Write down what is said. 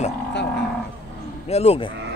25 แม่ลูกเนี่ย